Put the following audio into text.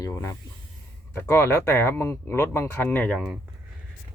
อยู่นะครับ แต่ก็แล้วแต่ครับบางรถบางคันเนี่ยอย่าง